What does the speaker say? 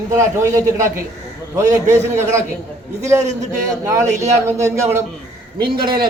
இந்த டொய்லெட் கிடக்கு, டொய்லெட் பேசினுக்கு கிடக்கு. இதுல இருந்துட்டு நாளை இலியான் வந்து எங்க விடும்? மீன் கடையில.